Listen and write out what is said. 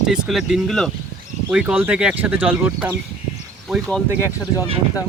স্কুলের দিনগুলো, ওই কল থেকে একসাথে জল ভরতাম, ওই কল থেকে একসাথে জল ভরতাম।